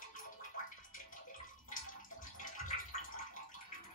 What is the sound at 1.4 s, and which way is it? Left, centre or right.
Bathtub, left.